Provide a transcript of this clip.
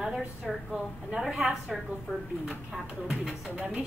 Another circle, another half circle for B, capital B. So let me